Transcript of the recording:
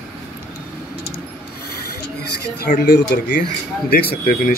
इसकी third layer उतर गई है, देख सकते हैं फिनिश।